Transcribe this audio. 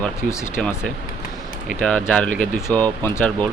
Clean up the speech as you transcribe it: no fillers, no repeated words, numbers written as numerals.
আবার fuse system আছে। এটা যার লেগে 250 ভোল্ট।